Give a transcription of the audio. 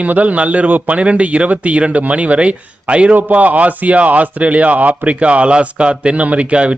முதல் நள்ளிரவு 12:22 மணி வரை ஐரோப்பா, ஆசியா, ஆஸ்திரேலியா, ஆப்பிரிக்கா, அலாஸ்கா, தென் அமெரிக்கா.